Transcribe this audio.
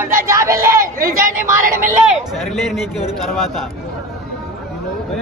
జాబిల్లి, మారేడుమిల్లి. సరిలేరు నీకెవ్వరు తర్వాత.